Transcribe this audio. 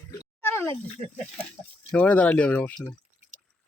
ওখানে দাঁড়ালে হবে, সমস্যা নেই।